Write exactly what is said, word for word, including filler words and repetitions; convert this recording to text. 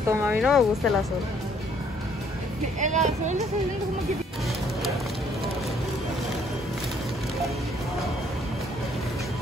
Toma, a mí no me gusta el azul. El azul es el como que...